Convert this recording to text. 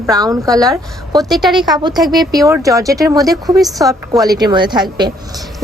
Brown colour, প্রত্যেকটারই কাপড় থাকবে pure জর্জেটের মধ্যে, খুবই সফট কোয়ালিটির মধ্যে থাকবে।